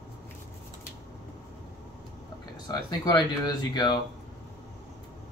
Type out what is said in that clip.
Okay, so I think what I do is you go.